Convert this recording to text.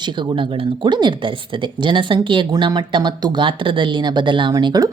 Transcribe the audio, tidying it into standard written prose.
ಗುಣಗಳನ್ನು ಕೂಡ ನಿರ್ಧರಿಸ್ತದೆ. ಜನಸಂಖ್ಯೆಯ ಗುಣಮಟ್ಟ ಮತ್ತು ಗಾತ್ರದಲ್ಲಿನ ಬದಲಾವಣೆಗಳು.